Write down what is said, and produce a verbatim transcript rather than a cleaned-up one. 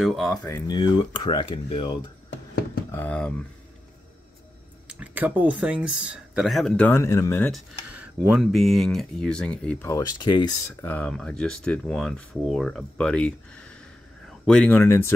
Show off a new Kraken build. Um, a couple things that I haven't done in a minute. One being using a polished case. Um, I just did one for a buddy waiting on an insert.